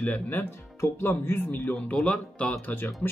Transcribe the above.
Toplam 100 milyon dolar dağıtacakmış.